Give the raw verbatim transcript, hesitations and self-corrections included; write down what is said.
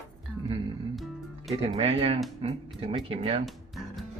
อืมคิดถึงแม่ยังอืมคิดถึงแม่ขิมยัง